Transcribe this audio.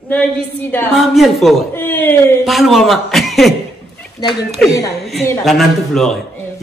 Nagi sɩda. Maam yɛl fo wa. Paal wama. Nagi n tẽeda, n tẽeda. La nan tɩ f loogɛ.